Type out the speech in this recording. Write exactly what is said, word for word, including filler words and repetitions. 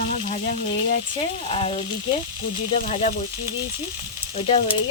আমার ভাজা হয়ে গেছে, আর ওদিকে কুচুটা ভাজা বসিয়ে দিয়েছি, ওইটা হয়ে।